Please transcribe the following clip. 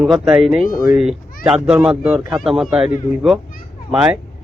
করতে নেই, ওই চাদর মাদর খাতা মাতা এটি ধুইব মায়।